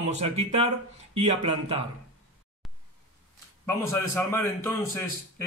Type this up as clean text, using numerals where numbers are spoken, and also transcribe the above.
Vamos a quitar y a plantar. Vamos a desarmar entonces.